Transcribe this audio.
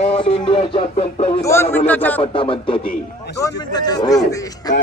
All India champion Pravin 2 मिनिटाच्या पट्टा म्हणते ती. 2 मिनिटाच्या. हो.